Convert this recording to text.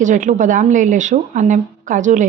જેટલું બદામ લઈ લેશું અને કાજુ લઈ.